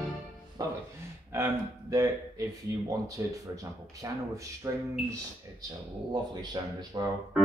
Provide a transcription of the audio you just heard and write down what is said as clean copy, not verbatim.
Lovely. There, if you wanted, for example, piano with strings, it's a lovely sound as well.